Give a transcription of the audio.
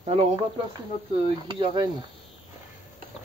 Alors on va placer notre grille à renne.